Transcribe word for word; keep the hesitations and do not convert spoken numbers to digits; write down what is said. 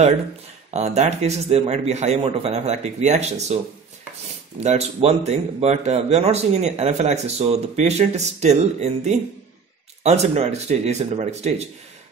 Uh, that cases there might be high amount of anaphylactic reactions. So that's one thing, but uh, we are not seeing any anaphylaxis. So the patient is still in the unsymptomatic stage, asymptomatic stage.